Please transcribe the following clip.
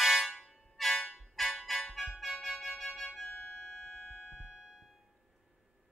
(no speech)